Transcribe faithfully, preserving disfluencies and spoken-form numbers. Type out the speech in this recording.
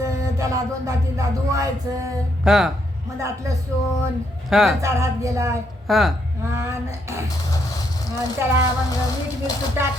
त्याला दोनदा तीनदा धुवायचं. हा. मधात लसूण हा. चार हात गेलाय. हा. आणि आणि त्याला मग मीठ मिरची टाक.